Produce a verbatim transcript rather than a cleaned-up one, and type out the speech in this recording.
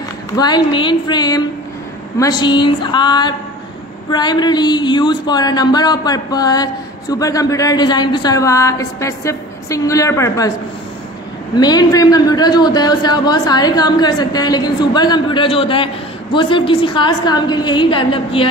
While mainframe machines are primarily used for a number of purpose, supercomputer designed to serve a specific singular purpose. Main frame computer जो होता है उससे आप बहुत सारे काम कर सकते हैं, लेकिन सुपर कंप्यूटर जो होता है वो सिर्फ किसी ख़ास काम के लिए ही डेवलप किया।